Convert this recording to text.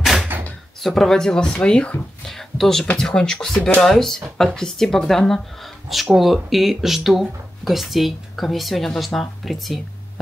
Все, проводила своих. Тоже потихонечку собираюсь отвезти Богдана в школу и жду гостей. Ко мне сегодня должна прийти.